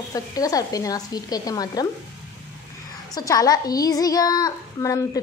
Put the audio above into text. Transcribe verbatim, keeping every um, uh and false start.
పర్ఫెక్ట్గా సరిపోయింది నా స్వీట్కి అయితే మాత్రం. సో చాలా ఈజీగా మనం.